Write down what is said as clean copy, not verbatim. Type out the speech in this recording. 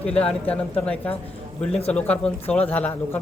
केलं आणि त्यानंतर नाही का बिल्डिंगचा लोकार्पण सोहळा झाला.